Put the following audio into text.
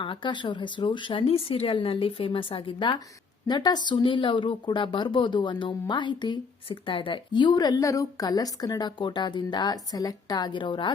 ಆಕಾಶ್ ಅವ್ರ ಹೆಸರು, ಶನಿ ಸೀರಿಯಲ್ ನಲ್ಲಿ ಫೇಮಸ್ ಆಗಿದ್ದ ನಟ ಸುನೀಲ್ ಅವರು ಕೂಡ ಬರ್ಬೋದು ಅನ್ನೋ ಮಾಹಿತಿ ಸಿಗ್ತಾ ಇದೆ. ಇವರೆಲ್ಲರೂ ಕಲರ್ಸ್ ಕನ್ನಡ ಕೋಟಾದಿಂದ ಸೆಲೆಕ್ಟ್ ಆಗಿರೋರ.